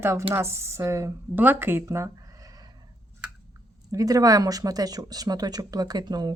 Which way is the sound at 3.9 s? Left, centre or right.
Centre.